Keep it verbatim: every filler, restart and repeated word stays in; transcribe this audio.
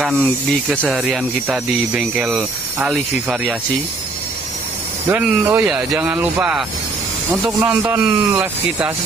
Di keseharian kita di bengkel Alifi Variasi. Dan oh ya, jangan lupa untuk nonton live kita.